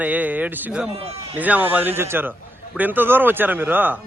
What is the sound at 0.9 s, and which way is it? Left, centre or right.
Speech, right.